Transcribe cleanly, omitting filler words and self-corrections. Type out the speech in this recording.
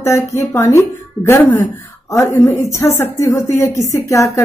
है कि ये पानी गर्म है और इनमें इच्छा शक्ति होती है कि इसे क्या।